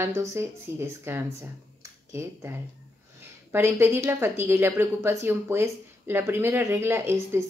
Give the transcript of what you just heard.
Si descansa. ¿Qué tal? Para impedir la fatiga y la preocupación, pues, la primera regla es